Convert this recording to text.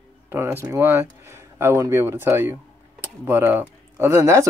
Don't ask me why. I wouldn't be able to tell you. But other than that, it's a